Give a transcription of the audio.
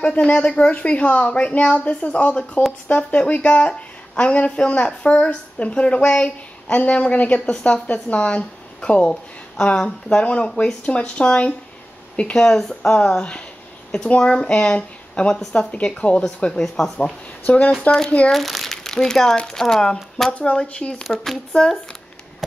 With another grocery haul. Right now, this is all the cold stuff that we got. I'm going to film that first, then put it away, and then we're going to get the stuff that's non-cold. Because I don't want to waste too much time because it's warm and I want the stuff to get cold as quickly as possible. So we're going to start here. We got mozzarella cheese for pizzas.